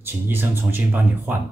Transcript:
请医生重新帮你换。